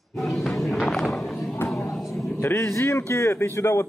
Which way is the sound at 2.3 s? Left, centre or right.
Left.